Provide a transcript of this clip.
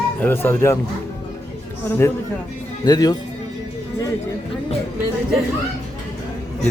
Evet Sadriye Hanım. Ne diyoruz? Ne diyeceğim?